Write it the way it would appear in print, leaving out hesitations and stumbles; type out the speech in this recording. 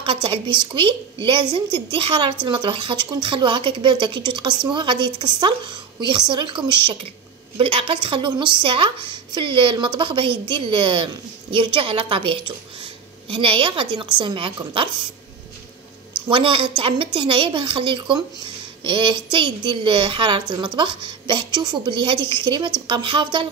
تاع البسكوي لازم تدي حرارة المطبخ، خاطر كون تخلوها هكاك باردة كي تجو تقسموها غادي يتكسر ويخسر لكم الشكل. بالاقل تخلوه نص ساعة في المطبخ باه يدي يرجع على طبيعته. هنايا غادي نقسم معاكم طرف، وأنا تعمدت هنايا باه نخلي لكم حتى يدي حرارة المطبخ باه تشوفوا باللي هذيك الكريمة تبقى محافظة.